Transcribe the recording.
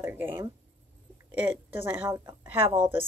Game. It doesn't have all the